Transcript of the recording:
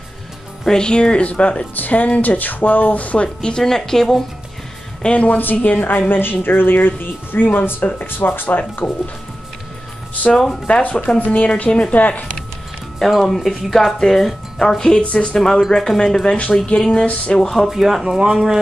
Right here is about a 10 to 12 foot Ethernet cable. And once again, I mentioned earlier the 3 months of Xbox Live Gold. So that's what comes in the entertainment pack. If you got the arcade system, I would recommend eventually getting this. It will help you out in the long run.